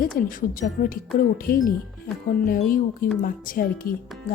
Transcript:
দেখেছেন সূর্য এখনও ঠিক করে ওঠেইনি, এখন ওই উকি মারছে আর কি।